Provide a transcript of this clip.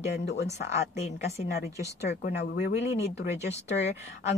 Doon sa atin kasi na-register ko na. We really need to register ang